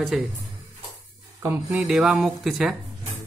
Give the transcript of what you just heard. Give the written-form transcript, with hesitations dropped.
છે. કંપની દેવા મુક્ત છે.